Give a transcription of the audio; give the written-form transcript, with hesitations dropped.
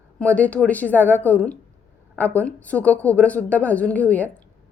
मध्ये थोडीशी जागा करून आपण सुकं खोबरंसुद्धा भाजून घेऊयात.